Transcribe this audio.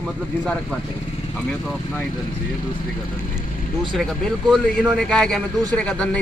मतलब जिंदा रख पाते हैं? हमें तो अपना ही धन चाहिए, दूसरे का धन नहीं। दूसरे का, बिल्कुल इन्होंने कहा है कि हमें दूसरे का धन नहीं।